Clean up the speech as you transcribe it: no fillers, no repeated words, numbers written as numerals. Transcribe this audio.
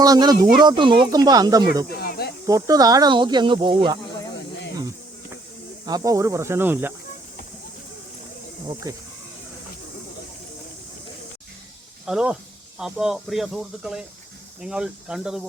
അങ്ങനെ ദൂരോട്ട് നോക്കുമ്പോൾ അന്തം വിടും. തൊട്ട് താഴെ നോക്കി അങ്ങ് പോവുക. അപ്പോൾ ഒരു പ്രശ്നവുമില്ല. ഓക്കെ. ഹലോ, അപ്പോൾ പ്രിയ സുഹൃത്തുക്കളെ, നിങ്ങൾ കണ്ടതുപോലെ.